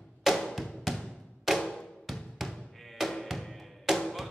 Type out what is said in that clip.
(no speech)